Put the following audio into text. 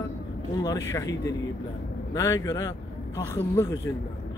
Onları şəhid eləyiblər. Nəyə görə? Paxıllıq üzündən.